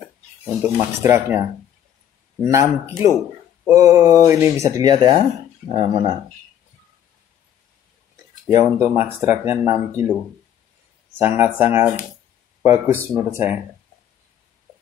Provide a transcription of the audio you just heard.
Untuk max dragnya 6 kilo. Oh, ini bisa dilihat ya. Nah, mana? Ya, untuk max dragnya 6 kilo. Sangat-sangat bagus menurut saya.